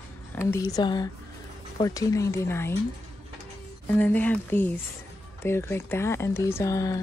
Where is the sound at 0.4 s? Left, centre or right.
Centre.